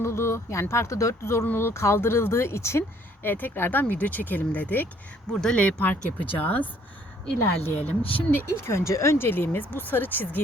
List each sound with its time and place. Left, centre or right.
0.0 s speech: left
3.2 s speech: left
5.3 s speech: centre; by 8.4 s left
8.4 s speech: left